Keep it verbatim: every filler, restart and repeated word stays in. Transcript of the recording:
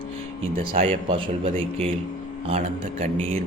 இந்த சாயப்பா சொல்வதை கேள். ஆனந்த கண்ணீர்.